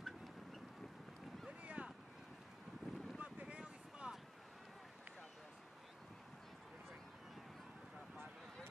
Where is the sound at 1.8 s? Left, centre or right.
Right.